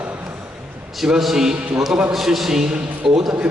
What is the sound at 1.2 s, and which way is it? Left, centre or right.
A man's voice, centre.